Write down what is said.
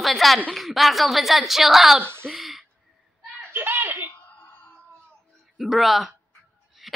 Vincent! Maxwell Vincent, chill out! Bruh.